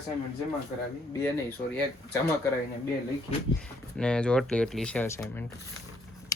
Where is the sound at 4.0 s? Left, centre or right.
Centre.